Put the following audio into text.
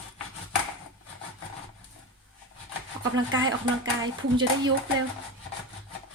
ออกกำลังกายออกกำลังกายพุงจะได้ยุบเร็ว